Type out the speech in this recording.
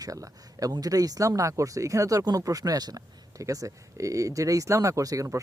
ইনশাআল্লাহ। এবং যেটা ইসলাম না করছে এখানে তো আর কোনো প্রশ্নই আসে না, ঠিক আছে? যেটা ইসলাম না করছে এখানে প্রশ্ন।